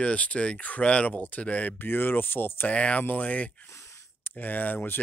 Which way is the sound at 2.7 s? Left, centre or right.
Left.